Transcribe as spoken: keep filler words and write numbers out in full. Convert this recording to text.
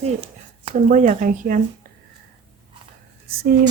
เพิ่นบ่อยากให้เขียน สี่